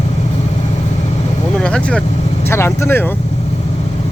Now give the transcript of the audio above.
오늘은 한치가 잘 안 뜨네요.